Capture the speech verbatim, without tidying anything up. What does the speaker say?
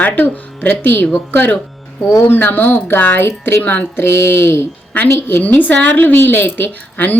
పాటు ప్రతి ఒక్కరూ ఓం నమో గాయత్రి మంత్రే అని ఎన్నిసార్లు వీలైతే అన్ని.